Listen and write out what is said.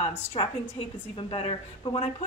Strapping tape is even better. But when I put